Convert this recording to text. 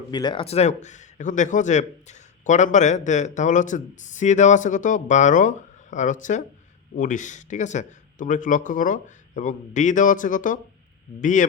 মিলে। আচ্ছা, যাই হোক, এখন দেখো যে ক নাম্বারে তাহলে হচ্ছে সি দেওয়া আছে কত? 12 আর হচ্ছে 19, ঠিক আছে? তোমরা একটু লক্ষ্য করো। এবং ডি দেওয়া আছে কত? বি।